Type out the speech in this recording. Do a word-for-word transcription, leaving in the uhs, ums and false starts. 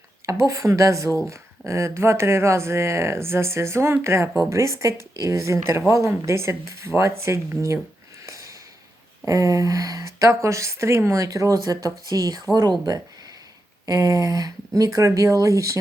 Або фундазол. Два-три рази за сезон треба побризкати з інтервалом десять-двадцять днів. Також стримують розвиток цієї хвороби мікробіологічні.